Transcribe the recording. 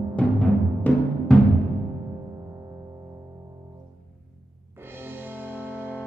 (no speech)